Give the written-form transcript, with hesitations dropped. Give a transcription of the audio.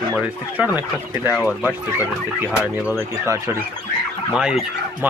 Може, з тих чорних щось піде, от, бачите, теж такі гарні великі качурі. Мають.